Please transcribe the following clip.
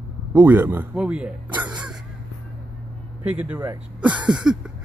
Where we at, man? Where we at? Pick a direction.